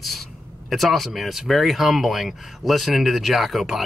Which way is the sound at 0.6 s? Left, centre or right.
Centre.